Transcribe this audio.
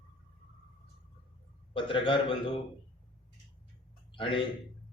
पत्रकार बंधू आणि.